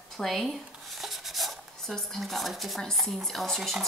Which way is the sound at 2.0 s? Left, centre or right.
Centre.